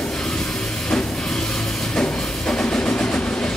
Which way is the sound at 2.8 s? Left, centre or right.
Left.